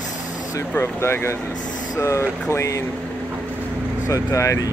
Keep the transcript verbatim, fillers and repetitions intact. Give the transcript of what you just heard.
Supra of Daigo's is so clean, so tidy.